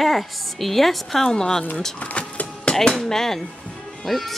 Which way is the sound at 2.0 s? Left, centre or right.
Left.